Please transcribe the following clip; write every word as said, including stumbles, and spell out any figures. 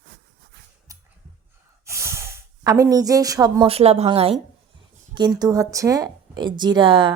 আমি নিজেই সব মশলা ভাঙাই, কিন্তু হচ্ছে জিরা।